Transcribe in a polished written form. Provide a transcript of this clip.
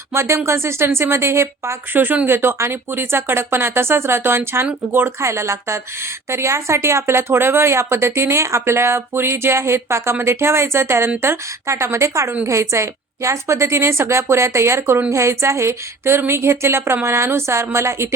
मध्यम कन्सिस्टन्सीमध्ये हे पाक शोषून घेतो आणि पुरीचा कडकपणा तसाच राहतो आणि छान गोड खायला लागतात. तर यासाठी आपल्याला थोडा वेळ या पद्धतीने आपल्याला पुरी जे आहेत पाकामध्ये ठेवायचं, त्यानंतर ताटामध्ये काढून घ्यायचं आहे. याच पद्धतीने सगळ्या पुऱ्या तयार करून घ्यायचं आहे. तर मी घेतलेल्या प्रमाणानुसार मला इथे